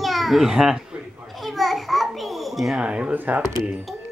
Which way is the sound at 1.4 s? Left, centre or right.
Centre.